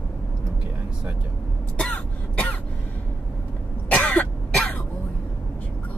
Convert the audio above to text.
Ok, ai saja. Ôi.